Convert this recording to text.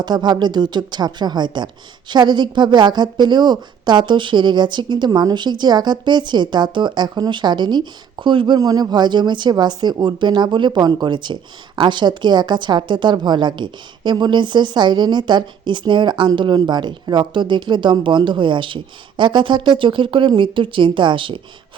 কথা ভাবলে দু চোখ ঝাপসা হয় তার। শারীরিকভাবে আঘাত পেলেও তা তো সেরে গেছে, কিন্তু মানসিক যে আঘাত পেয়েছে তা তো এখনও সারেনি। খুশবুর মনে ভয় জমেছে, বাসে উঠবে না বলে পণ করেছে। আরশাদকে একা ছাড়তে তার ভয় লাগে। অ্যাম্বুলেন্সের সাইরেনে তার স্নায়ুর আন্দোলন বাড়ে। রক্ত দেখলে দম বন্ধ হয়ে আসে। একা থাকলে চোখের করে মৃত্যুর চিন্তা আসে।